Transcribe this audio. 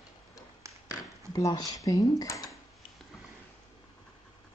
Blush pink.